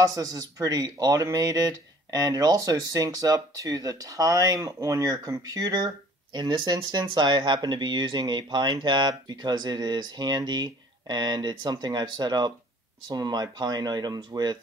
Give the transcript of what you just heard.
Process is pretty automated, and it also syncs up to the time on your computer. In this instance, I happen to be using a PineTab because it is handy and it's something I've set up some of my Pine items with.